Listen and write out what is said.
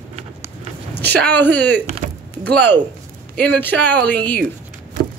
Childhood glow. Inner child in you.